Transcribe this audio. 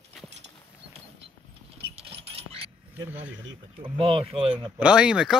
Gdje mali halifa tu? Mašala je na Rahime, kako?